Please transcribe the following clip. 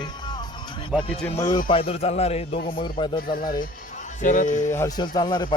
बाकीचे मयूर पायदळ चालणार आहे, दोघं मयूर पायदळ चालणार आहे, ते हर्षल चालणार आहे.